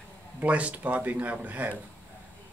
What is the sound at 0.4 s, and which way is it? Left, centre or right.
Speech, right.